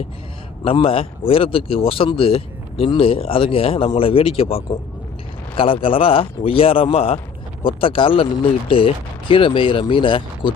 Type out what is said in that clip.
நம்ம உயரத்துக்கு ஒசந்து நின்று அதுங்க நம்மளை வேடிக்கை பார்க்கும். கலர் கலராக உயரமாக ஒத்த காலில் நின்றுக்கிட்டு கீழே மேய்கிற மீனை.